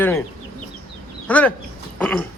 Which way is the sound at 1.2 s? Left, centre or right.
Centre.